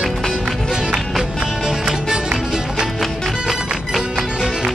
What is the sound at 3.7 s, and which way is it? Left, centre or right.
Music, centre.